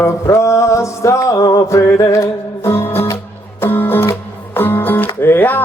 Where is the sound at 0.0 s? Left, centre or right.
Left.